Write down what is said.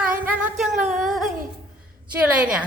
น่ารักจังเลย ชื่ออะไรเนี่ย